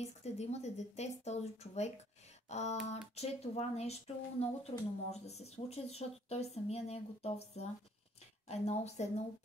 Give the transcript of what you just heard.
Искате да имате дете с този човек, че това нещо много трудно може да се случи, защото той самия не е готов за едно уседнало